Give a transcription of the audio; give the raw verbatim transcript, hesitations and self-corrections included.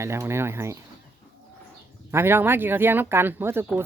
แล้วน้อยๆให้ มาพี่น้องมากินข้าวเที่ยงน้ำกันเมื่อสกู